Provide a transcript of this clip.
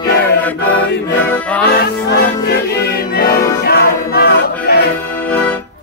Pielęgnujmy, aż oddzielimy ziarna od plew.